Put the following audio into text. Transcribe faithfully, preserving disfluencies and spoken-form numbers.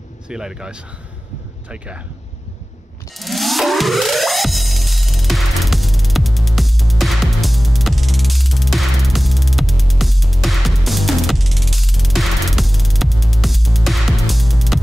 See you later, guys. Take care.